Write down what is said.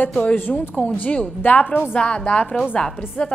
Junto com o DIU? Dá pra usar, dá pra usar. Precisa estar